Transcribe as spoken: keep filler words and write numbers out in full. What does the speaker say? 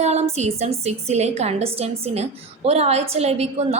Malayalam season സിക്സിലെ കണ്ടസ്റ്റൻസിന് ഒരാഴ്ച ലഭിക്കുന്ന.